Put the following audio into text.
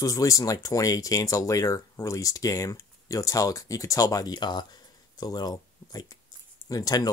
It was released in like 2018. It's a later released game. You could tell by the little like Nintendo.